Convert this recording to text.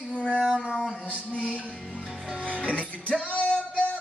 Round on his knee. And if you die up.